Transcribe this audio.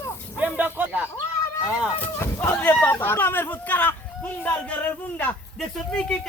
প্রেমটা কথা। হ্যাঁ, ওরে বাবা, বামের ভূত কারা পুঙ্গার ঘরের পুঙ্গা দেখছো তুই কি?